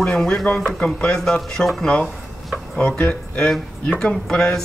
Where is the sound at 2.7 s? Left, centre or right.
Centre.